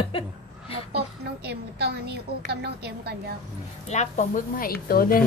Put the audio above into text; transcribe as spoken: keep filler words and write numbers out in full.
มาปบน้องเอ็มต้องอันนี้อู้กับน้องเอ็มก่อนเจ้า ลักปลาหมึกมาอีกตัวหนึ่ง